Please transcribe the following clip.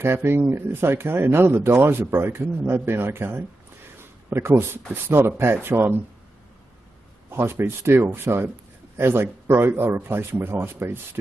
Capping, it's okay, and none of the dies are broken, and they've been okay. But of course, it's not a patch on high-speed steel, so as they broke, I replaced them with high-speed steel.